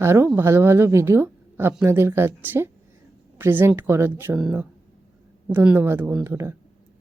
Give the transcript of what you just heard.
আরও ভালো ভালো ভিডিও আপনাদের কাছে প্রেজেন্ট করার জন্য। ধন্যবাদ বন্ধুরা।